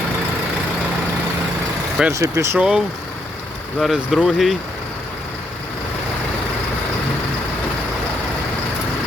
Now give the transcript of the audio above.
Перший пішов, зараз другий.